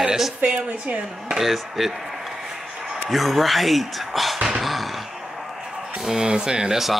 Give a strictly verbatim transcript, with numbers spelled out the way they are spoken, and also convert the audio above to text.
That's the family channel. It's, it. You're right. You know what I'm saying? That's all.